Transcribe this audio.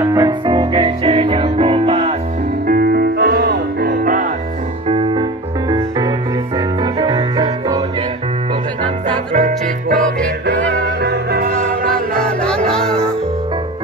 Światłem smugę ziemię, popatrz, o, popatrz. Oczy serca wiąże dłonie, może nam zawróci w głowie. La, la, la, la, la.